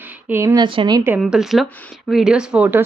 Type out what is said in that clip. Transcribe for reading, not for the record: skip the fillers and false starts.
ఏం నచ్చని టెంపుల్స్లో videos, photos.